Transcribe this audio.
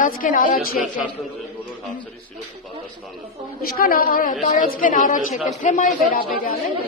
Տարածք են առաջ եկել։ Վերջացնեմ, ձեր բոլոր հարցերի սիրով կպատասխանեմ։ Ինչքան տարածք են առաջ եկել, թեմայի վերաբերյալ է։